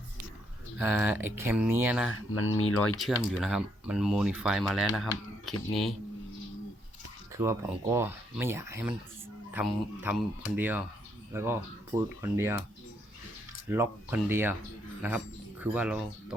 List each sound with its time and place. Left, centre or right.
0.8 s speech: centre
2.0 s speech: left
2.8 s speech: centre
7.3 s speech: centre
13.7 s speech: centre